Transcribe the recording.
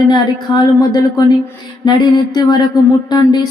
అరికాలు మొదలుకొని నడినెత్తి వరకు ముట్టండి.